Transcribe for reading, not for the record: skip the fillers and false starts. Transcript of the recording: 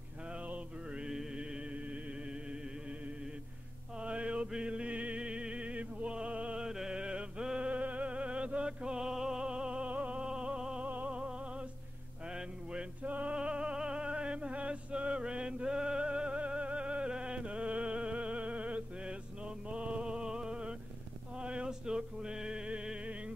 Calvary. I'll believe whatever the cost, and when time has surrendered and earth is no more, I'll still cling.